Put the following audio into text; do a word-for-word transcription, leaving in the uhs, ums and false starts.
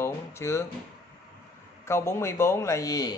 Trước. Câu bốn mươi bốn là gì?